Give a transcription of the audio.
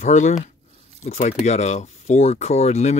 Hurler. Looks like we got a 4-card limit.